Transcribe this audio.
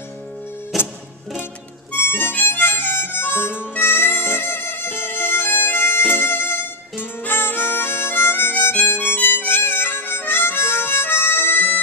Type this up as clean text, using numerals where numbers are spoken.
(no speech)